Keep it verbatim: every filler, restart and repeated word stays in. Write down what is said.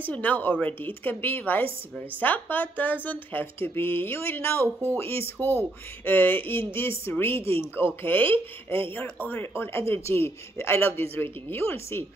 As you know already, it can be vice versa, but doesn't have to be. You will know who is who uh, in this reading, okay? Uh, your overall energy. I love this reading. You will see.